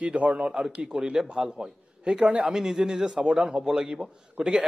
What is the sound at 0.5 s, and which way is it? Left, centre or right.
A man's voice, centre.